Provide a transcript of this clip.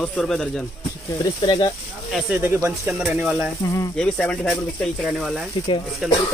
900 रुपये दर्जन। फिर इस तरह का ऐसे देखिए बंच के अंदर रहने वाला है, ये भी 75 रुपीज का ईच रहने वाला है। ठीक है। इसके अंदर।